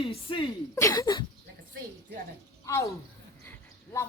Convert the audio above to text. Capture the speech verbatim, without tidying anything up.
สี่ แล้วก็สี่เทื่อหนึ่ง เอา ลำ